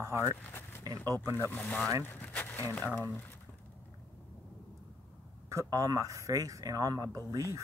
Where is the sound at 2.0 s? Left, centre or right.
Left.